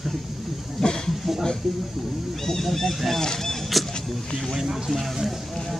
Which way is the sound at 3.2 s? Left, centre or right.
Centre.